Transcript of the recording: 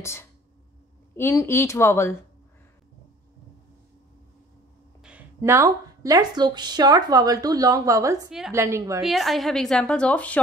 In each vowel. Now let's look short vowel to long vowels blending words. Here I have examples of short.